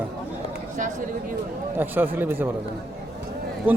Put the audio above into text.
180 বেঁচে ফেলাবেন। কোন?